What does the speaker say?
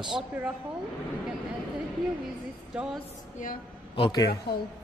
Opera hall. You can enter here with these doors. Yeah. Okay. Opera hall.